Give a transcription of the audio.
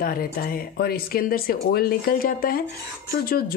रहता है और इसके अंदर से ऑयल निकल जाता है। तो जो